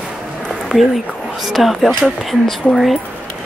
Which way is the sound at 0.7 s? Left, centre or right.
Centre.